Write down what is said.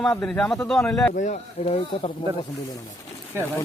মাপ দিনিস, আমার তো দোকান হইলে। ভাইয়া, এটা ওই কথাটা তোমার পছন্দ হলো না আমার। কে ভাই?